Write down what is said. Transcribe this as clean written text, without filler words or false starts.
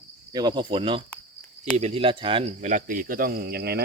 เรียกว่าพ่อฝนเนาะ ที่เป็นที่ลาดชันเวลากรีดก็ต้องยังไงนะ